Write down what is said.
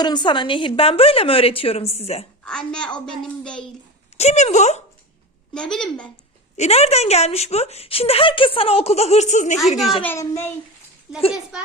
Sana Nehir, ben böyle mi öğretiyorum size? Anne, o benim değil. Kimin bu? Ne bileyim ben. E nereden gelmiş bu? Şimdi herkes sana okulda hırsız Nehir diyecek. Anne, o benim değil. Nefes.